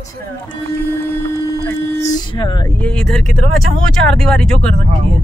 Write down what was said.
अच्छा, ये इधर की तरफ, अच्छा वो चार दीवारी जो कर रखी है।